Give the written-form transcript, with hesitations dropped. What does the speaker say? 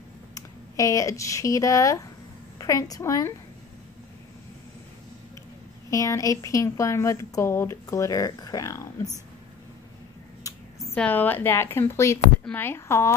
A cheetah print one. And a pink one with gold glitter crowns. So that completes my haul.